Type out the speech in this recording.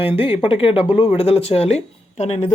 ఇప్పటికే డబ్బులు విడుదల చేయాలి, కానీ నిధులు.